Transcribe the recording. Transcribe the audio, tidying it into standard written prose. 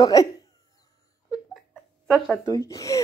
oreilles. Ça chatouille.